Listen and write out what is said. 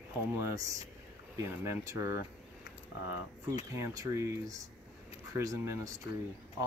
Homeless, being a mentor, food pantries, prison ministry,